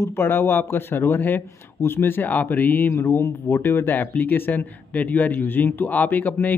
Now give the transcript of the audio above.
पड़ा हुआ आपका सर्वर है उसमें से आप RAM, ROM, whatever the application that you are using, तो आप एक अपना एक।